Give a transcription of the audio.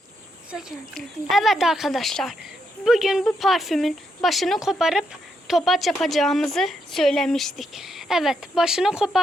Evet arkadaşlar, bugün bu parfümün başını koparıp topaç yapacağımızı söylemiştik. Evet, başını kopar.